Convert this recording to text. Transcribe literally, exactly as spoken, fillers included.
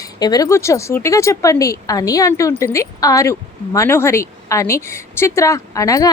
ఎవరు కూర్చో సూటిగా చెప్పండి అని అంటూ ఉంటుంది ఆరు. మనోహరి అని చిత్ర అనగా.